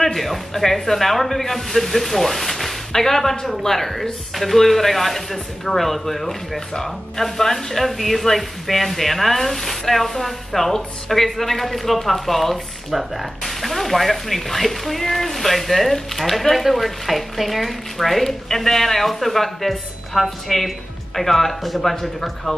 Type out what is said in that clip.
To do. Okay, so now we're moving on to the decor. I got a bunch of letters. The glue that I got is this Gorilla Glue, you guys saw. A bunch of these like bandanas. I also have felt. Okay, so then I got these little puff balls. Love that. I don't know why I got so many pipe cleaners, but I did. I haven't heard the word pipe cleaner. Right? And then I also got this puff tape. I got like a bunch of different colors.